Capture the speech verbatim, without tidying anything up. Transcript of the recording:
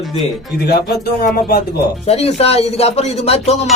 இதுக்கப்புறம் தூங்காம பாத்துக்கோ. சரிங்க சார், இதுக்கப்புறம் இது மாதிரி தூங்க.